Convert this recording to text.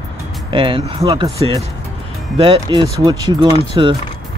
And like I said, that is what you're going to